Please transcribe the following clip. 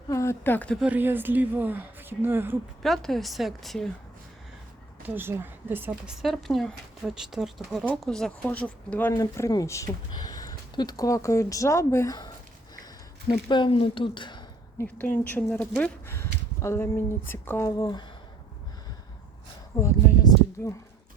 Так, тепер я зліва вхідної групи п'ятої секції. Теж 10 серпня 24 року заходжу в підвальне приміщення. Тут квакають жаби. Напевно, тут ніхто нічого не робив, але мені цікаво. Ладно, я зайду.